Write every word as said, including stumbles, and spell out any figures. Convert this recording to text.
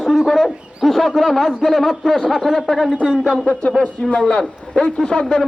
শুরু করে কৃষকরা মাস গেলে মাত্র সাত হাজার টাকার নিচে ইনকাম করছে পশ্চিমবাংলার। এই কৃষকদের।